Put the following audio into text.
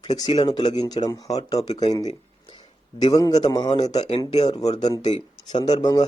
ఫ్లెక్సీలను తొలగించడం hot topic అయింది. దివంగత మహానేత ఎన్టీఆర్ వర్ధంతి సందర్భంగా.